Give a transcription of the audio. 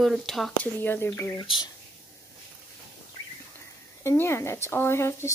Go to talk to the other birds. And yeah, that's all I have to